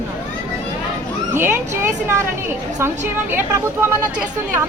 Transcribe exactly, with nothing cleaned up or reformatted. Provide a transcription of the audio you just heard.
ఏం చేసినారని సంక్షేమం ఏ ప్రభుత్వం అన్నా చేస్తుంది.